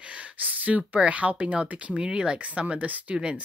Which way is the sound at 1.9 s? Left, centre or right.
Right.